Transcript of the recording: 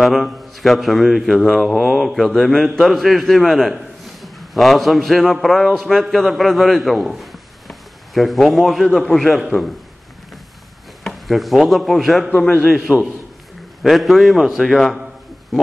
Скачаме и вика, о, къде ме търсиш ти мене? Аз съм си направил сметката предварително. Какво може да пожертваме? Какво да пожертваме за Исус? Ето има сега.